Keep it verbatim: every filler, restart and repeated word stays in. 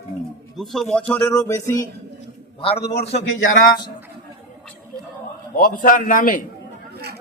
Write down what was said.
দুশো বছরেরও বেশি ভারতবর্ষকে যারা ব্যবসার নামে।